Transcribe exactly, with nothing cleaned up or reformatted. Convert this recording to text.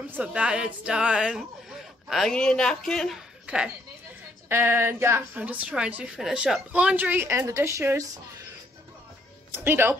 So that is done. I need a napkin. Okay. And yeah, I'm just trying to finish up laundry and the dishes. You know,